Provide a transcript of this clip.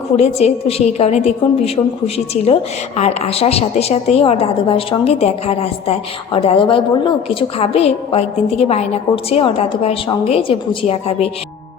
ঘুরেছে, তো সেই কারণে দেখুন ভীষণ খুশি ছিল। আর আসার সাথে সাথেই ওর দাদুভাইয়ের সঙ্গে দেখা রাস্তায়। ওর দাদুভাই বলল কিছু খাবে, কয়েকদিন থেকে বায়না করছে ওর দাদুভাইয়ের সঙ্গে যে ভুজিয়া খাবে।